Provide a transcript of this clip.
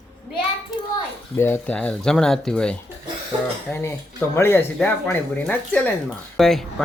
બે હાથથી હોય. બે હાથે, જમણા હાથથી હોય. તો કઈ નહીં, તો મળીએ સીધા પાણીપુરીના ચેલેન્જમાં. ભાઈ.